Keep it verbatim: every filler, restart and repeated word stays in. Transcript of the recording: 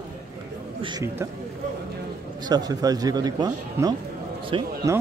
Uscita. Chissà se fa il giro di qua, no? Sì? No?